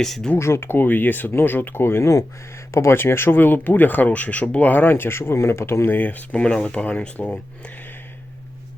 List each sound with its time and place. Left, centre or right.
0.0 s speech: centre
0.3 s speech: left
2.9 s speech: left
6.4 s speech: centre